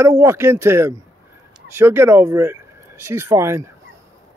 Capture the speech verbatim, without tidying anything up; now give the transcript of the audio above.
Let her walk into him. She'll get over it. She's fine.